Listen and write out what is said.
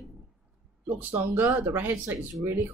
Looks longer. The right hand side is really